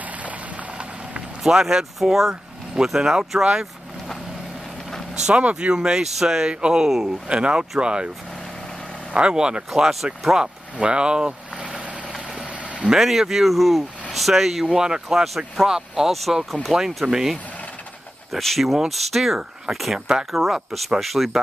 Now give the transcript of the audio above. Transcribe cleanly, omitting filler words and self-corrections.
Flathead 4 with an outdrive. Some of you may say, oh, an outdrive. I want a classic prop. Well, many of you who say you want a classic prop also complain to me that she won't steer. I can't back her up, especially back.